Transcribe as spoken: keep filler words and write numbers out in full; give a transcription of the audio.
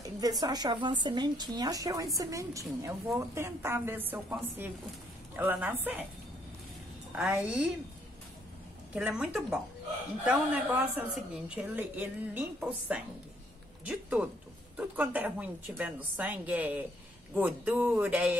Ver se eu achava uma sementinha. Achei uma sementinha. Eu vou tentar ver se eu consigo ela nascer. Aí, que ele é muito bom. Então, o negócio é o seguinte, ele, ele limpa o sangue de tudo. Tudo quanto é ruim que tiver no sangue, é gordura, é